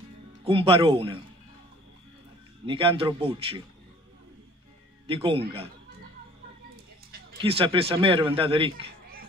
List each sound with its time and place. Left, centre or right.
0.4 s a man's voice: centre
2.6 s a man's voice: centre
5.0 s speech: centre
7.1 s music: right
7.5 s a man's voice: centre